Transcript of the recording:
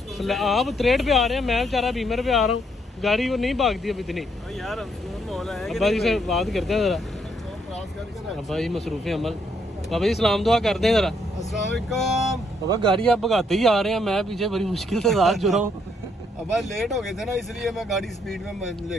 आप 63 पे आ रहे हैं, मैं बेचारा बीमर पे आ रहा हूँ, गाड़ी वो नहीं भागती अब इतनी। यार हम माहौल है। अब्बा जी से बात करते हैं ज़रा। अब्बा जी मसरूफ़ अमल। बाबा जी सलाम दुआ करते हैं ज़रा। अस्सलाम। बाबा गाड़ी आप भगाते ही आ रहे हैं, मैं पीछे बड़ी मुश्किल से साथ जुड़ा हूँ। अब लेट हो गए थे ना, इसलिए मैं गाड़ी स्पीड में।